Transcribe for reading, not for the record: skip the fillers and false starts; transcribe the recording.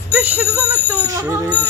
Bir şey de zannettim ama. Bir şey değil.